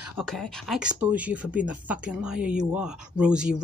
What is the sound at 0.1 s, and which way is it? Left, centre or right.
Speech, centre.